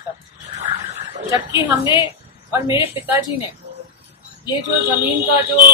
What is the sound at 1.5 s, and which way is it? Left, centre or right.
Speech, centre.